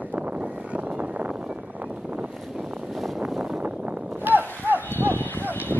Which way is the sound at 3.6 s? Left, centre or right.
Right.